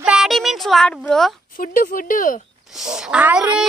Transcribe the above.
Paddy means what bro? Food. Food. అరే.